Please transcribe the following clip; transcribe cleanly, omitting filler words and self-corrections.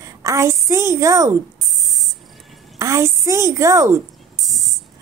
I see goats. I see goats.